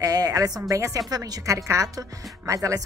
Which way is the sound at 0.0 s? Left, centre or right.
Right.